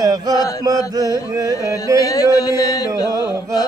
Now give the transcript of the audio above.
Katmadı, leylo leylo.